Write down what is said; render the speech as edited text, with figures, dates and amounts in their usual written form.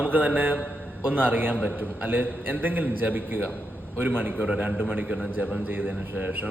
നമുക്ക് തന്നെ ഒന്ന് അറിയാൻ പറ്റും. അല്ലെ എന്തെങ്കിലും ജപിക്കുക, 1 മണിക്കൂറോ 2 മണിക്കൂറോ ജപം ചെയ്തതിന് ശേഷം.